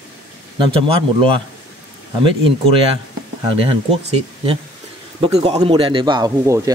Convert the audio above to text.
500W một loa, made in Korea, hàng đến Hàn Quốc xịn nhé. Bác cứ gõ cái model đấy vào Google cho.